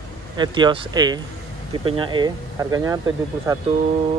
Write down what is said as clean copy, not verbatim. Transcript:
Etios E, tipenya E, harganya 71.